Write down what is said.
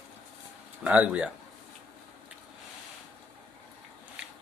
நல்லா இருக்கு பிரியா.